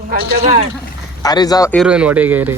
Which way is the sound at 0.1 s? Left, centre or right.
Right.